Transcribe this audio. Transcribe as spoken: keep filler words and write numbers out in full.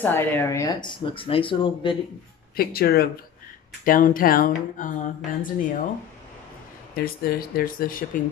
Side area. It looks nice little bit picture of downtown uh, Manzanillo. There's the there's the shipping.